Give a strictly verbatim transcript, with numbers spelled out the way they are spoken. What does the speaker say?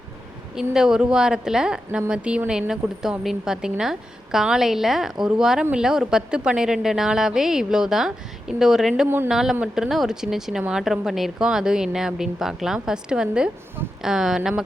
இந்த ஒரு வாரத்தில் நம்ம தீவனம் என்ன கொடுத்தோம் அப்படின்னு பார்த்தீங்கன்னா, காலையில் ஒரு வாரம் இல்லை, ஒரு பத்து பன்னிரெண்டு நாளாகவே இவ்வளோ தான். இந்த ஒரு ரெண்டு மூணு நாளில் மட்டும்தான் ஒரு சின்ன சின்ன மாற்றம் பண்ணியிருக்கோம். அதுவும் என்ன அப்படின்னு பார்க்கலாம். ஃபஸ்ட்டு வந்து நம்ம.